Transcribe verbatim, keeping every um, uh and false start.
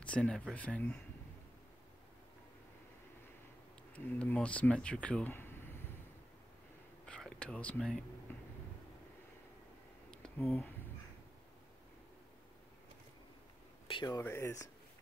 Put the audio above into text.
It's in everything. And the more symmetrical fractals make, the more pure it is.